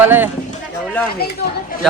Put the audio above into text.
वाला है?